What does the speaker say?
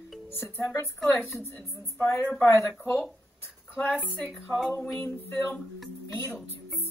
September's collection is inspired by the cult classic Halloween film Beetlejuice.